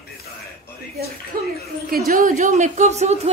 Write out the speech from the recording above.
କି ଯୋଉ ମେକଅପ୍ ସବୁ।